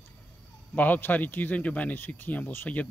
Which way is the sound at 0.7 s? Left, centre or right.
Left.